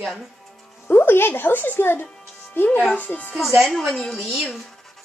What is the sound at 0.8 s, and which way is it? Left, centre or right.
Speech, left.